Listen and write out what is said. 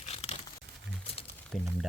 เป็นดำ